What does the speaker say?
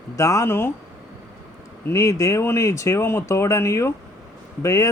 దాను నీ దేవుని జీవము తోడనియు.